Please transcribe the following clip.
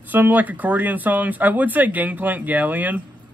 Some, like, accordion songs. I would say Gangplank Galleon.